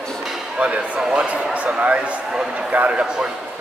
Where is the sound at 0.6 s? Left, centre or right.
Right.